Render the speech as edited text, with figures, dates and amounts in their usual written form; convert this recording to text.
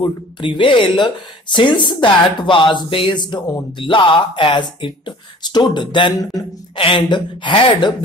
Would prevail, since that was based on the law as it stood then and had.